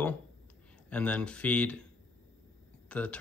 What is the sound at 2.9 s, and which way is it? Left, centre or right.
Speech, centre.